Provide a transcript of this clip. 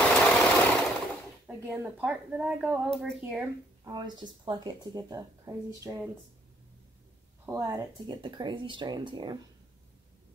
Again, the part that I go over here, I always just pluck it to get the crazy strands. Pull at it to get the crazy strands here.